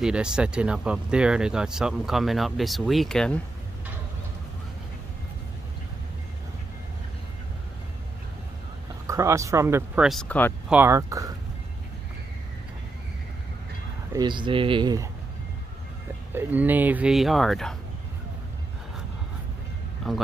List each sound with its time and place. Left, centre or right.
0.0 s speech: centre
9.0 s speech: centre
10.7 s speech: centre
14.1 s speech: centre
16.3 s speech: centre
20.0 s speech: centre